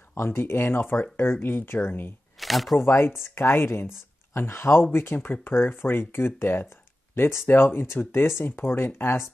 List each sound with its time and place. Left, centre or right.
0.1 s speech: left
2.4 s speech: centre
2.8 s speech: left